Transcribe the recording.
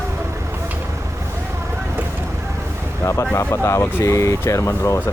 Dapat mapatawag si Chairman Rosa.